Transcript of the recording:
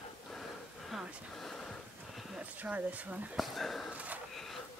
Right, let's try this one.